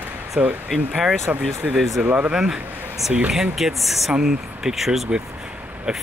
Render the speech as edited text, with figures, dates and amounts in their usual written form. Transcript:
So in Paris, obviously, there's a lot of them, so you can get some pictures with a